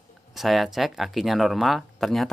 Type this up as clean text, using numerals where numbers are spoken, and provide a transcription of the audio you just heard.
Saya cek akinya normal, ternyata.